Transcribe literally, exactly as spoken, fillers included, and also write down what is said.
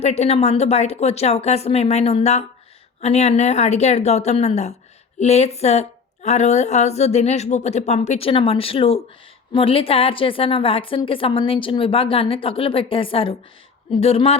పెట్టిన మందు బయటకు వచ్చే అవకాశం ఏమైనా ఉందా అని అన్న అడిగాడు గౌతమ్ నంద. లేదు సార్, ఆ రోజు దినేష్ భూపతి పంపించిన మనుషులు మురళి తయారు చేసిన వ్యాక్సిన్కి సంబంధించిన విభాగాన్ని తగులబెట్టేశారు. దుర్మార్గ.